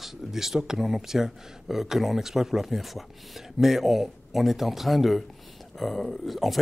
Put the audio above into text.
Des stocks que l'on obtient, que l'on exploite pour la première fois. Mais on est en train de... En fait,